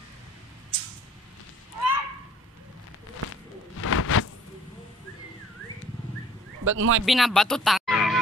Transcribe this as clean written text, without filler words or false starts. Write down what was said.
Ba't mo binabato ta?